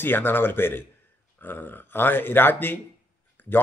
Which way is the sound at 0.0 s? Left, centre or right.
Left.